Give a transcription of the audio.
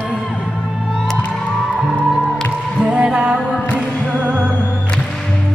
That I would be good.